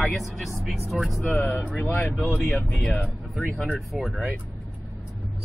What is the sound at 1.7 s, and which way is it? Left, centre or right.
Speech, left.